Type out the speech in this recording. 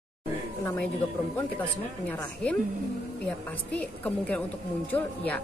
Namanya juga perempuan, kita semua punya rahim, ya pasti kemungkinan untuk muncul ya.